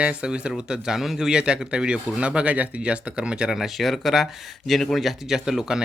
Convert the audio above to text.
सविस्तर वृत्त जाणून घेऊया. त्याकरिता व्हिडिओ पूर्ण बघा, जास्तीत जास्त कर्मचाऱ्यांना शेअर करा, जेणेकरून जास्तीत जास्त लोकांना.